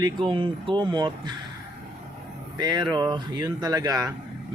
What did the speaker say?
Kong kumot, pero yun talaga.